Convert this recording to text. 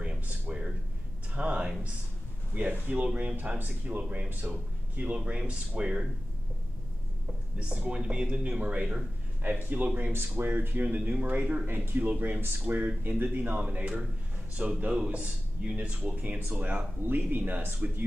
Squared times, we have kilogram times the kilogram, so kilogram squared. This is going to be in the numerator. I have kilogram squared here in the numerator and kilogram squared in the denominator. So those units will cancel out, leaving us with